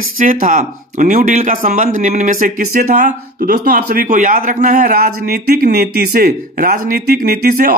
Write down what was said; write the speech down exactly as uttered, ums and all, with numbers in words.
किससे था? New deal का संबंध निम्न में से किससे था? तो दोस्तों आप सभी को याद रखना है राजनीतिक नीति से, राजनीतिक नीति से।